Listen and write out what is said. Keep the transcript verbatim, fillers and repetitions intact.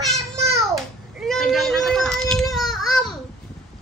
ទៅយាយណាទៅកូន?